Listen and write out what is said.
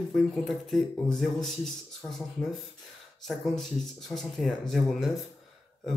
Vous pouvez me contacter au 06 69 56 61 09.